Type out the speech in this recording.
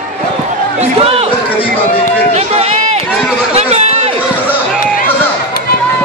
טיפה יותר קדימה. Number 8! Number 8! חזק, חזק.